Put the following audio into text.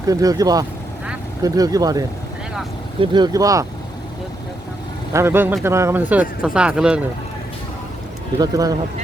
ขึ้นถือกกี่บ่ ฮะ ขึ้นถือกกี่บ่เนี่ย อะไรก่อน ขึ้นถือกกี่บ่ เจอครับ ตามไปเบิ้งมันจะมามันเสิร์ชซ่าๆกันเรื่องเนี่ยขี่รถจะมาครับ